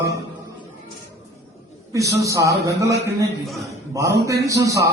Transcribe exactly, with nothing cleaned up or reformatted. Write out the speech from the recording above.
وی سنسار گندھلا کنے کیتا؟ باہروں تے نہیں سنسار۔